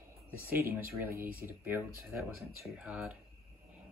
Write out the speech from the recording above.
The seating was really easy to build, so that wasn't too hard.